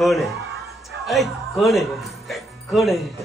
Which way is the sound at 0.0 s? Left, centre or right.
Centre.